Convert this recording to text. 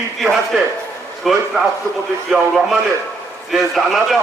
ইতিহাসে শহীদ রাষ্ট্রপতি জিয়াউর রহমানের যে জানাজা।